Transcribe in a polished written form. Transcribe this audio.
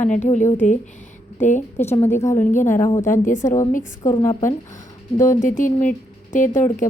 पाण्यात ठेवले होते ते त्याच्यामध्ये घालून घेणार आहोत आणि ते सर्व मिक्स करून आपण 2 ते 3 मिनिट ते दोडक्या.